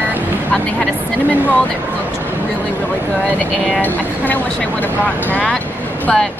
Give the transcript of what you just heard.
They had a cinnamon roll that looked really, really good, and I kind of wish I would have gotten that, but